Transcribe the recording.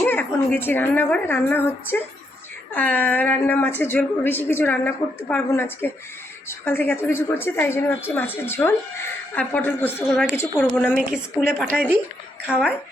এখন গেছি রান্নাঘরে, রান্না হচ্ছে। রান্না মাছের ঝোল করবো, বেশি কিছু রান্না করতে পারবো না আজকে, সকাল থেকে এত কিছু করছি, তাই জন্য ভাবছি মাছের ঝোল আর পটল পোস্ত করবো, আর কিছু করবো না। মেয়েকে স্কুলে পাঠাই দিই খাওয়ায়।